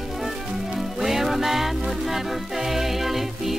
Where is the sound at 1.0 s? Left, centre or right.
Centre.